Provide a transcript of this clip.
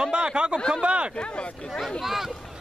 Come back, Jacob, come back.